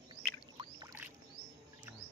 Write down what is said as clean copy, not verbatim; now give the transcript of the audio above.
Nah.